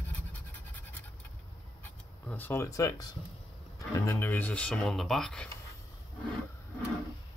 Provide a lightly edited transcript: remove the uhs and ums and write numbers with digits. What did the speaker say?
That's all it takes. And then there is some on the back.